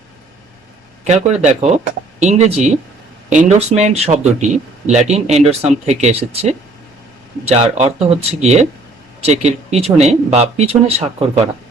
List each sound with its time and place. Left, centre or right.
1.0 s speech: right